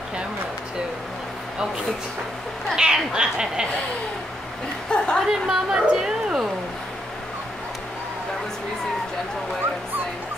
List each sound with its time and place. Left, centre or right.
2.7 s a woman's voice: centre
4.9 s a woman's voice: centre
5.2 s a woman's voice: centre